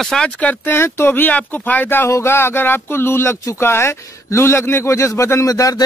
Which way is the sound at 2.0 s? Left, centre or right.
Left.